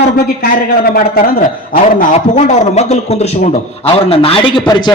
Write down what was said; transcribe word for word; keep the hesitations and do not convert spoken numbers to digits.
ಅವ್ರ ಬಗ್ಗೆ ಕಾರ್ಯಗಳನ್ನ ಮಾಡ್ತಾರಂದ್ರ ಅವ್ರನ್ನ ಅಪ್ಕೊಂಡು, ಅವ್ರನ್ನ ಮಗ್ಗಲು ಕುಂದ್ರಿಸಿಕೊಂಡು, ಅವ್ರನ್ನ ನಾಡಿಗೆ ಪರಿಚಯ.